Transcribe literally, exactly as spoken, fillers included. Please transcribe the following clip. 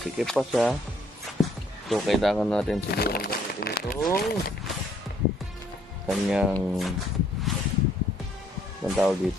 Sikip pa siya. So, kailangan natin siguro gamitin itong kanyang, anong tawag dito?